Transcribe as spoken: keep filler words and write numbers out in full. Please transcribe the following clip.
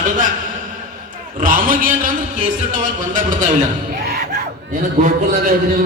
ರಾಮಗೆ ಏನ್ರ ಅಂದ್ರೆ ಕೇಸರಿ ಟವಲ್ ಬಂದ ಬಿಡ್ತಾವಿಲ್ಲ. ಏನ ಗೋಕುಲ್ದಾಗ ಇದ್ರಿ.